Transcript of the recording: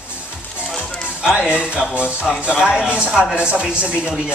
Kain, tapos tingin sa camera. Kain din sa camera, sabay sabihin yung linya.